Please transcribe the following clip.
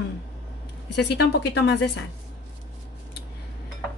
Necesita un poquito más de sal.